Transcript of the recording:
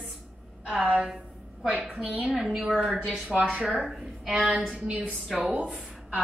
Quite clean, a newer dishwasher and new stove.